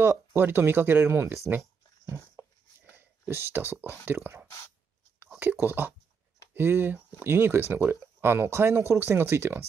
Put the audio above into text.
は割と見かけられるもんですね。うん、よし、出そう。出るかな。結構、あ、へえ、ユニークですね、これ。替えのコルク線がついてます。